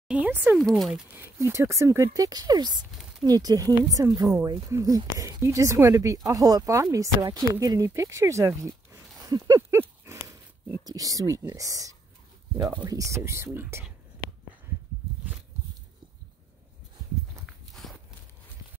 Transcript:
Handsome boy. You took some good pictures. You're a handsome boy. You just want to be all up on me so I can't get any pictures of you. Your sweetness. Oh, he's so sweet.